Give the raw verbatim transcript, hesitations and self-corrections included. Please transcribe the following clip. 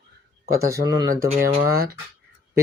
কথা শোনো না তুমি আমার।